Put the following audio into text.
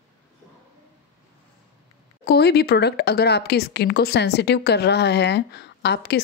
कोई भी प्रोडक्ट अगर आपकी स्किन को सेंसिटिव कर रहा है, आपकी